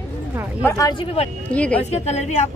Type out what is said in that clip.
हाँ, और RGB ये और इसका कलर भी आपको।